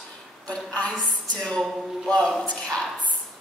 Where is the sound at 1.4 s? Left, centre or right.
Centre.